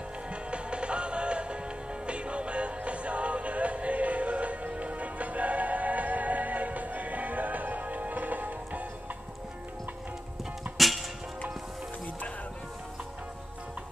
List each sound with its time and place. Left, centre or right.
0.3 s music: right
10.8 s music: centre